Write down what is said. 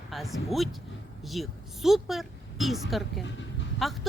А звуть їх супер іскорки. А хто